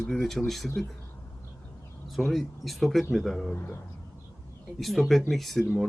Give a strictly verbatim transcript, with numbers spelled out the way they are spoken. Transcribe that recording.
De çalıştırdık. Sonra istop etmedi araba bir daha. İstop etmek istedim orada.